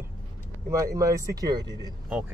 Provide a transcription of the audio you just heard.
In my security then. Okay.